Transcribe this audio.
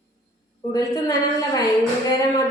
കൂടുതൽ തിന്നാനല്ല ഭയങ്കര.